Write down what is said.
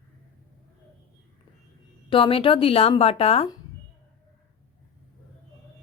Tomato দিলাম বাটা।